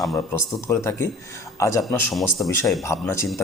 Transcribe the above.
আমরা প্রস্তুত করে থাকি। আজ আপনার সমস্ত বিষয়ে ভাবনা চিন্তা।